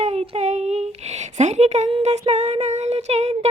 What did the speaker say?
తై తై. సరిగంగ స్నానాలు చేద్దాం.